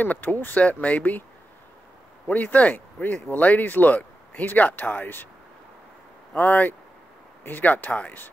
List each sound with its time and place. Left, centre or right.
0.0 s speech: left
0.6 s speech: left
2.2 s speech: left
6.4 s speech: left